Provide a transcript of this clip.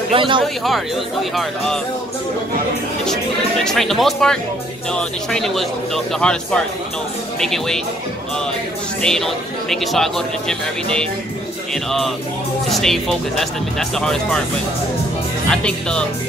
It was really hard. It was really hard. The most part, the training was the hardest part. You know, making weight, staying on, making sure I go to the gym every day, and just staying focused. That's the hardest part. But I think the